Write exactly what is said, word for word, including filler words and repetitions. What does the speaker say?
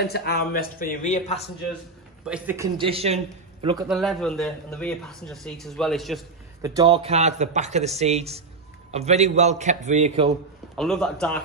Centre armrest for your rear passengers, but it's the condition. If you look at the leather on the, on the rear passenger seats as well, it's just the door cards, the back of the seats. A very well kept vehicle. I love that dark.